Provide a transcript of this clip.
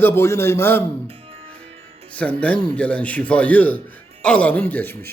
Boyun eğmem. Senden gelen şifayı alanım geçmiş.